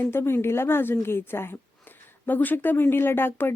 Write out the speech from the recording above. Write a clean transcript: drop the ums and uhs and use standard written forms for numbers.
भेंडीला भाजून घ्यायचं आहे. बघू शकता भेंडीला डाग.